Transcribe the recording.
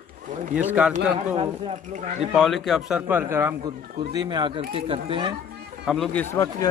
इस कार्यक्रम को दीपावली के अवसर पर ग्राम कुर्दी में आकर के करते हैं। हम लोग इस वक्त जो